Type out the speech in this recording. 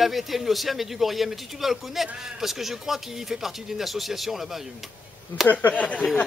Avait été lui aussi à Medjugorje. Elle me dit, tu dois le connaître parce que je crois qu'il fait partie d'une association là-bas.